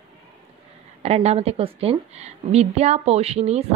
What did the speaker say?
രണ്ടാമത്തെ ക്വസ്റ്റ്യൻ, വിദ്യാപോഷിണി.